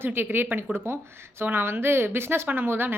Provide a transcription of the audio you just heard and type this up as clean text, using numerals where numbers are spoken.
ஆப்பர்ச்சுனிட்டியை கிரியேட் பண்ணி கொடுப்போம். ஸோ நான் வந்து பிஸ்னஸ் பண்ணும்போது தான்.